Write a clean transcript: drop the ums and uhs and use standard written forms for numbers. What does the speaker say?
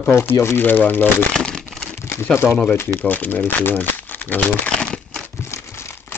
Verkauft, die auf eBay waren, glaube ich. Ich habe da auch noch welche gekauft, um ehrlich zu sein. Also.